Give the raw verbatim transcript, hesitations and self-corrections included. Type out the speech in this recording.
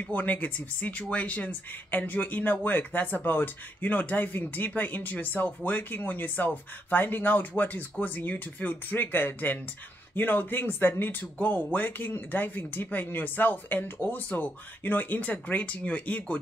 People, negative situations, and your inner work. That's about, you know, diving deeper into yourself, working on yourself, finding out what is causing you to feel triggered and, you know, things that need to go, working, diving deeper in yourself, and also, you know, integrating your ego.